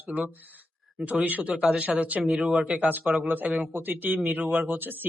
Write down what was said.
গুলো জরি সুতোর কাজের সাথে হচ্ছে মিরর ওয়ার্কের কাজ করাগুলো থাকবে এবং প্রতিটি মিরর ওয়ার্ক হচ্ছে।